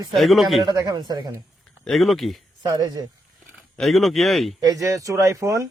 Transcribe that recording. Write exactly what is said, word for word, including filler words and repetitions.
এগুলো কি? ক্যামেরাটা দেখাবেন স্যার এখানে। এগুলো কি? স্যার, এই যে। এগুলো কি এই? এই যে চোরাই ফোন।